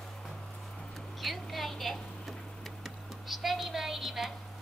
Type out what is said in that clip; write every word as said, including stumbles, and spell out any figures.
きゅうかいです。下に参ります。